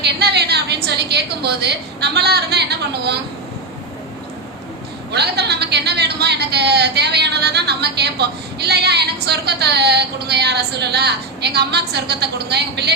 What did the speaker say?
என்ன வேணும் அப்படின்னு சொல்லி கேட்கும்போது நம்மளா இருந்தா என்ன பண்ணுவோம்? உலகத்துல நமக்கு என்ன வேணுமோ எனக்கு தேவையானதை தான் நம்ம கேட்போம். இல்லையா எனக்கு சொர்க்கத்தை கொடுங்க யார் ரசூலுல்லாஹ், எங்க அம்மாவுக்கு சொர்க்கத்தை கொடுங்க, எங்க பிள்ளை.